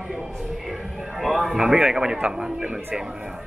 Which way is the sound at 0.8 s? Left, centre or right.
Centre.